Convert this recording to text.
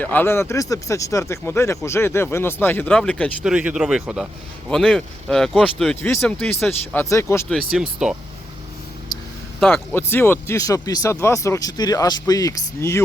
Але на 354 моделях вже йде виносна гідравліка і 4 гідровихода. Вони коштують 8 тисяч, а цей коштує 7100. Так, оці от ті, що 5244 HPX New.